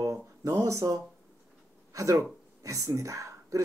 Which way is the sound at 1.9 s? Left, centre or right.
Right.